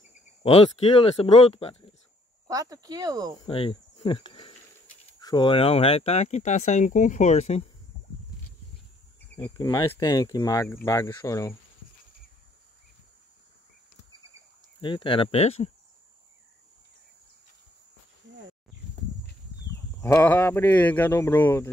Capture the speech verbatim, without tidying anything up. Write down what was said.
Quantos quilos esse bruto, Patrícia? Quatro quilos. Aí. Chorão, velho, tá aqui, tá saindo com força, hein? O que mais tem aqui, bagre chorão. Eita, era peixe? Ó a briga do bruto.